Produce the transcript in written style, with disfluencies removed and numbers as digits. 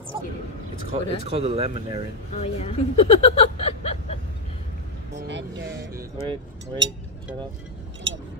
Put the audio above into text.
It's called a lemon, Erin. Oh yeah. Tender. Wait, wait, shut up.